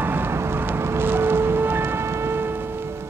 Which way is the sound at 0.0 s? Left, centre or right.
Right.